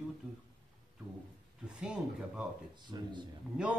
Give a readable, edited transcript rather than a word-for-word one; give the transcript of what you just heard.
You to think about it, to know.